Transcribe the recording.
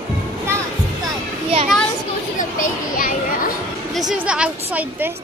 That was fun. Yeah. Now let's go to the baby area. This is the outside bit.